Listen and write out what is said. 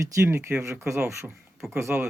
Світильники, я вже казав, що показали.